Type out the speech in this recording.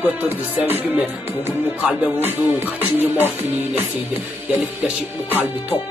Götürdü sevgimi. Bugün bu kalbe vurduğun kaçıncı morfin iğnesiydi? Delik deşik bu kalbi top.